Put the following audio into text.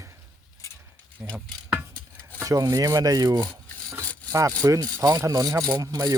นี่ครับ ช่วงนี้ไม่ได้อยู่ ภาคพื้นท้องถนนครับผมมาอยู่